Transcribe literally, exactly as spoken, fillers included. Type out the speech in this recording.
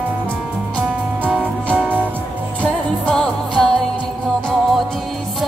春风开进我的。